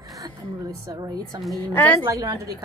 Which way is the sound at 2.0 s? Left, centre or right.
Right.